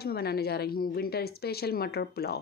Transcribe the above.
मैं बनाने जा रही हूँ विंटर स्पेशल मटर पुलाव।